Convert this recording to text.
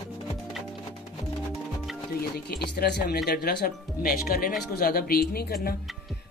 तो ये देखिए इस तरह से हमने दरदरा सा मैश कर लेना, इसको ज़्यादा बारीक नहीं करना।